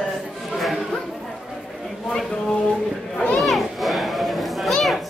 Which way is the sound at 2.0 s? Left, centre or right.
Centre.